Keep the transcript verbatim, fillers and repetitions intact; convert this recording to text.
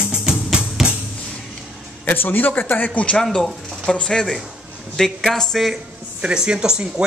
El sonido que estás escuchando procede de K C trescientos cincuenta.